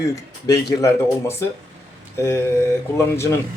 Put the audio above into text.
Büyük beygirlerde olması kullanıcının